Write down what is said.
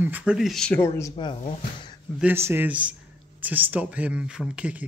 I'm pretty sure as well this is to stop him from kicking.